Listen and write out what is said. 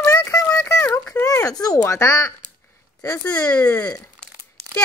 我要看，我要看，好可爱哦！这是我的，这是。